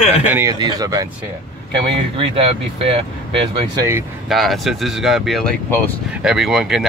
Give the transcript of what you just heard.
At any of these events here. Can we agree that would be fair? As we say, since this is going to be a late post, everyone can.